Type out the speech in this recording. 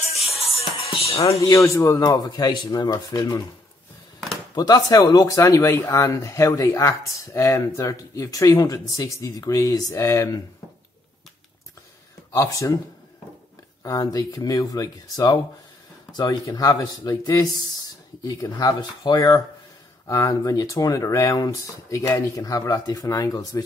And the usual notification when we're filming. But that's how it looks anyway, and how they act. You have 360 degrees option, and they can move like so. So you can have it like this, you can have it higher, and when you turn it around again, you can have it at different angles, which